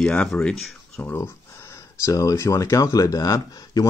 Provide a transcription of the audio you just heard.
Average, sort of. So if you want to calculate that, you want